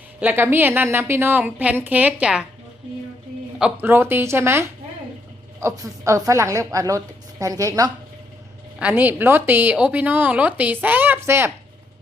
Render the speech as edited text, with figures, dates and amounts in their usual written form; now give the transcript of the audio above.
แล้วก็มีอันนั้นนะพี่น้องแพนเค้กจ้ะ โรตีโรตี เอาโรตีใช่ไหม เออ เอาเออฝรั่งเรียกอ่ะโรแพนเค้กเนาะอันนี้โรตีโอ้พี่น้องโรตีแซ่บแซ่บ